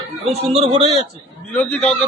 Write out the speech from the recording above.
এবং সুন্দর ভোট হয়ে যাচ্ছে। বিরোধী কাউকে।